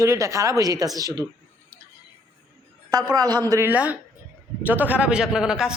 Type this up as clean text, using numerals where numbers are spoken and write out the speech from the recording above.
শরীরটা খারাপ হয়ে যাইতেছে শুধু। তারপর আলহামদুলিল্লাহ যত খারাপ হয়ে যাক না কোনো কাজ।